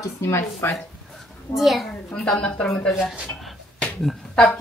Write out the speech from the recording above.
Снимать спать. Где? Вон там на втором этаже. Тапки.